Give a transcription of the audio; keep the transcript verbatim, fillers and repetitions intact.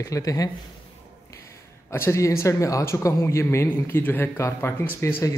देख लेते हैं। अच्छा जी, इन साइड में आ चुका हूँ। ये मेन इनकी जो है car parking space है।